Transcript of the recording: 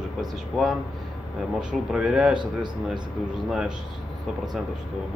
Passage план, маршрут проверяешь, соответственно, если ты уже знаешь 100%, что